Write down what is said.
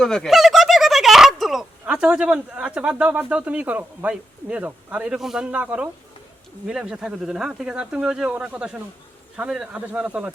খালি কথায় কথায় গায়ে হাত তুলো। আচ্ছা হয়েছে বোন, আচ্ছা বাদ দাও বাদ দাও, তুমি করো ভাই, নিয়ে যাও। আর এরকম জানি না করো, মিলেমিশে থাকো দুজনে। হ্যাঁ ঠিক আছে। আর তুমি ওই যে ওনার কথা শোনো, স্বামীর আদেশ মানা চলা।